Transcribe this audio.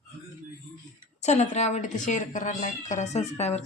चला तर आवडले तर शेअर करा, लाईक करा, सबस्क्राईब.